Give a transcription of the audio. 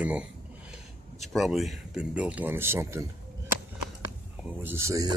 It's probably been built on or something. What was it say here?